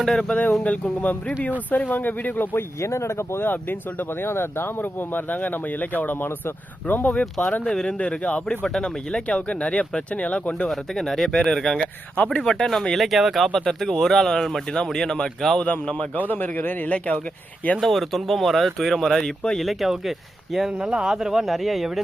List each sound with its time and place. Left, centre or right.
0.0 s speech: centre
0.3 s speech: left
2.6 s speech: left
3.4 s speech: left
7.6 s speech: centre
7.9 s speech: left
8.6 s speech: centre; by 10.7 s left
10.7 s speech: centre
13.0 s speech: centre
15.6 s speech: left
16.3 s speech: left
17.7 s speech: centre
19.6 s speech: centre
20.7 s speech: centre